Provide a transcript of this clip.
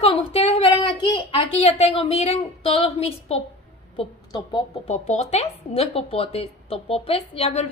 Como ustedes verán aquí ya tengo, miren, todos mis popotes, no es popotes, topopes, ya me olvidé.